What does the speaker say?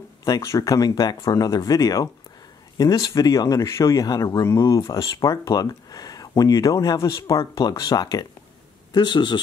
Thanks for coming back for another video. In this video, I'm going to show you how to remove a spark plug when you don't have a spark plug socket. This is a